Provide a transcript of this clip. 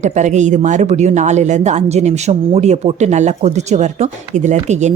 பிறகு இது மறுபடியும் 4லேருந்து 5 நிமிஷம் மூடியை போட்டு நல்லா கொதிச்சு வரட்டும். இதில் இருக்க